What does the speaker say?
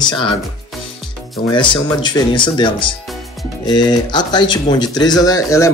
À água. Então essa é uma diferença delas. A Titebond 3 ela é